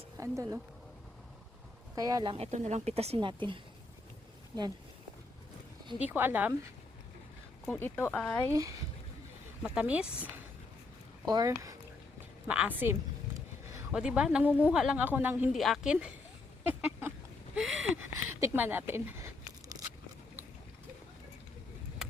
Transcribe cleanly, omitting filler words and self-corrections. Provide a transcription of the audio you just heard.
Andun, oh. Kaya lang, ito na lang pitasin natin. Yan. Hindi ko alam kung ito ay matamis or maasim. O, di ba? Nangunguha lang ako ng hindi akin. Tikman natin.